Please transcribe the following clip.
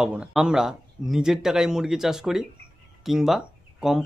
পাবো না। আমরা নিজের টাকায় মুরগি চাষ করি কিংবা।